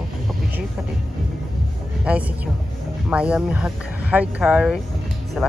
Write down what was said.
O que eu pedi? Cadê? É esse aqui, ó. Miami Hickory. Sei lá.